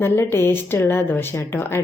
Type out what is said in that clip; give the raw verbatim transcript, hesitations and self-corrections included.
നല്ല ടേസ്റ്റുള്ള ദോശ കേട്ടോ.